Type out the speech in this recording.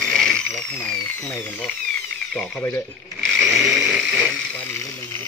แล้วข้างในผมก็ เจาะเข้าไปด้วย ควันอีกนิดนึงครับ